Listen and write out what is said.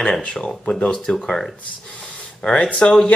Financial with those two cards. All right, so yeah.